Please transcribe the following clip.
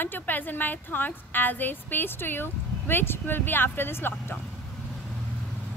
Want to present my thoughts as a speech to you, which will be after this lockdown.